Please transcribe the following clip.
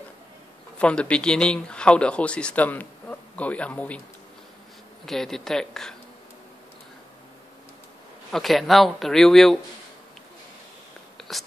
From the beginning, how the whole system moving. Okay, detect. Okay, now the rear wheel.